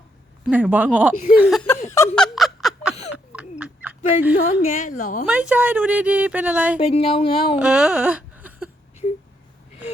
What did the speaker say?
ไหนว่าเงาะ เป็นงอแงะเหรอ ไม่ใช่ดูดีๆ เป็นอะไร เป็นเงาเงา เออ